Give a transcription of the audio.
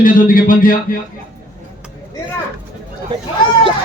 0ದೊಂದಿಗೆ ಪಂದ್ಯ.